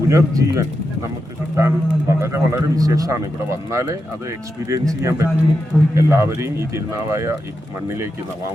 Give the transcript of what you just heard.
പുനർജീവൻ നമുക്ക് കിട്ടാൻ വളരെ വളരെ വിശേഷമാണ്. ഇവിടെ വന്നാലേ അത് എക്സ്പീരിയൻസ് ചെയ്യാൻ പറ്റുള്ളൂ. എല്ലാവരെയും ഈ തിരുനാവായ ഈ മണ്ണിലേക്ക്,